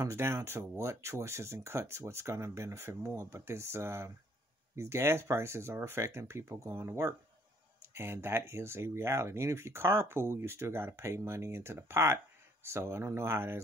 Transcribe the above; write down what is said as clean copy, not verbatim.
Comes down to what choices and cuts, what's going to benefit more. But these gas prices are affecting people going to work. And that is a reality. And if you carpool, you still got to pay money into the pot. So I don't know how that's